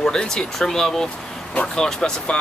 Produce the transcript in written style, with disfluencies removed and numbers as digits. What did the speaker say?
I didn't see a trim level or a color specified.